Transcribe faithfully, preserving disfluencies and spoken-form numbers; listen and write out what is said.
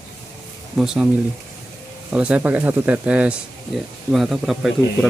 Mau setengah mili. Kalau saya pakai satu tetes, ya, nggak tahu berapa itu ukuran.